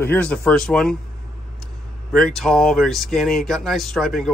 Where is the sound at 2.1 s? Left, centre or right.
Centre.